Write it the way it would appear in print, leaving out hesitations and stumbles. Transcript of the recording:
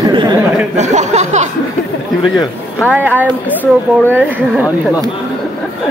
तिम्रो के हो? Hi, I am Kishore Paudel. अनि ल।